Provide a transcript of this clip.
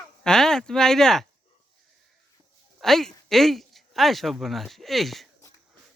হ্যাঁ, তুমি আইরা? এই এই আয় সর্বনাশ এই।